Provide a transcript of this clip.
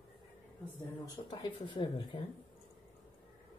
Ad s-d-rnuɣ ciṭuḥ ifelfel aberkan.